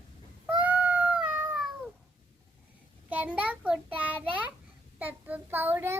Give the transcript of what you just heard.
കണ്ടോ കൂട്ടുകാരെ, pepper powder.